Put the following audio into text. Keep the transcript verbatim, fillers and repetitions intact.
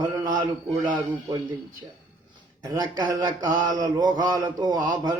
ఆభరణాలు కూడా రూపొందించారు. రకరకాల లోహాలతో ఆభరణ.